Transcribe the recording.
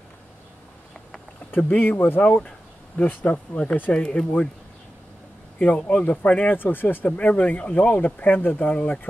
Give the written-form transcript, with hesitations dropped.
To be without this stuff, like I say, it would, you know, all the financial system, everything is all dependent on electronics.